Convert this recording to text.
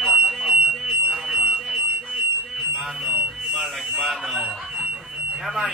Mano, like mano. Yeah, man.